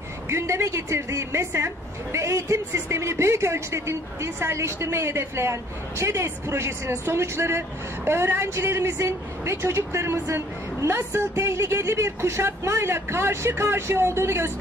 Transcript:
Gündeme getirdiği MESEM ve eğitim sistemini büyük ölçüde dinselleştirmeyi hedefleyen ÇEDES projesinin sonuçları öğrencilerimizin ve çocuklarımızın nasıl tehlikeli bir kuşatmayla karşı karşıya olduğunu gösteriyor.